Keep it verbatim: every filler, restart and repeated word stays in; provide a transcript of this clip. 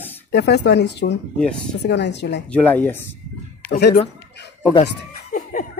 The first one is June. Yes. The second one is July. July, yes. The third one? August.